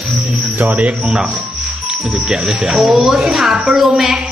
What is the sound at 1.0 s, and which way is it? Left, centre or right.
A woman's voice, right.